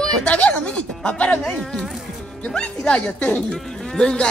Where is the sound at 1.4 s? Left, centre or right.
Centre.